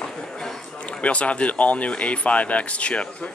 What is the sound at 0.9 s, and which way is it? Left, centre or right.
Speech, left.